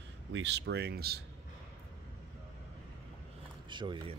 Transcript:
Leaf springs. Show you the